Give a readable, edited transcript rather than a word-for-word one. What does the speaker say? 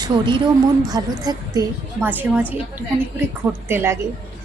শরীর ও মন ভালো থাকতে মাঝে মাঝে একটুখানি করে ঘুরতে লাগে।